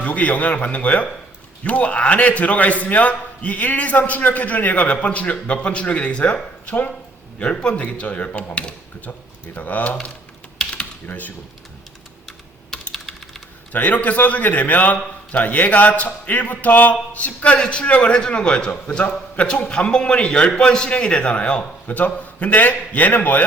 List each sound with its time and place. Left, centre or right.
0.0 s a man's voice: left
11.0 s a man's voice: left
13.7 s a man's voice: left
21.8 s a man's voice: left